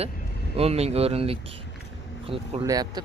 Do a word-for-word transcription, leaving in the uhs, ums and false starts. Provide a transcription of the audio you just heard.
O'n ming o'rinlik qilib qurilyapti.